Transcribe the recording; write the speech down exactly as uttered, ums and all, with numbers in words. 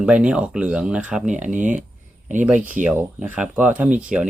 ใบนี้ออกเหลืองนะครับเนี่ยอันนี้อันนี้ใบเขียวนะครับ ก็ถ้ามีเขียว